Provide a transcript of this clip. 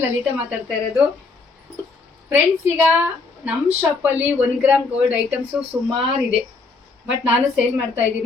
ಲಲಿತಾ ಮಾತಾಡ್ತಾ ಇರೋದು. ಫ್ರೆಂಡ್ಸ್, ಈಗ ನಮ್ಮ ಶಾಪಲ್ಲಿ 1 gram gold items ಸುಮಾರಿದೆ. But ನಾನು ಸೇಲ್ ಮಾಡ್ತಾ ಇದ್ದೀನಿ.